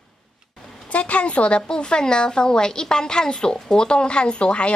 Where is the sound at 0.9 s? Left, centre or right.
Left.